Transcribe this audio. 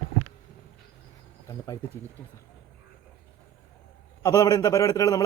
കണ്ണ് പഴുത്ത് ചീഞ്ഞിരിക്കും. അപ്പോൾ നമ്മുടെ എന്താ പരിപാടി? നമ്മൾ.